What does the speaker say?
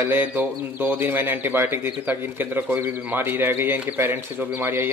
पहले दो दिन मैंने एंटीबायोटिक दी थी ताकि इनके अंदर कोई भी बीमारी रह गई है, इनके पेरेंट्स से जो बीमारी आई है।